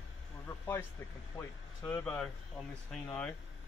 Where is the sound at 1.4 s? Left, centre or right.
Centre.